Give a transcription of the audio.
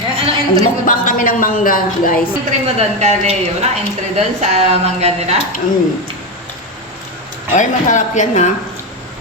Ano entry mo Mukbang kami ng mangga, guys. Entry mo doon, Kaleo? Wala entry doon sa mangga nila? Mm. Ay, masarap yan, ha.